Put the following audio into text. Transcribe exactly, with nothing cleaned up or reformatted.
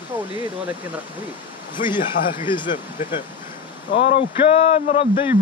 وليد ولكن راه قوي. قوي حقيقة. راه كان راه بدا.